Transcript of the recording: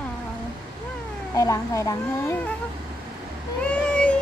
ถอยหลังถอยหลังเฮ้ย